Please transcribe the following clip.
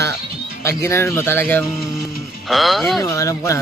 Pag ginanon mo talagang, yun yung alam ko na.